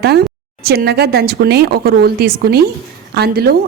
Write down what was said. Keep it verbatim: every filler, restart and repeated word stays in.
చిన్నగా దంచుకునే ఒక రోల్ తీసుకుని అందులో.